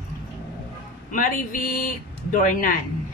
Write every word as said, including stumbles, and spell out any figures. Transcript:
Marivic Dornan.